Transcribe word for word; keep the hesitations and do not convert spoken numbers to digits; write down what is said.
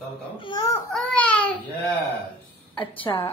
बताओ। यस। अच्छा।